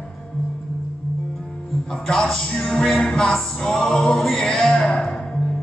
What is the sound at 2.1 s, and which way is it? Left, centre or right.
Music, centre.